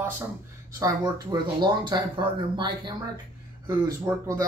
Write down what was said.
Awesome. So I worked with a longtime partner, Mike Hemrick, who's worked with